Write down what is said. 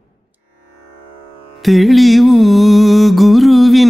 தெளிவு குருவின்.